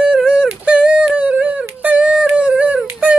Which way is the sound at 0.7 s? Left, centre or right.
Right.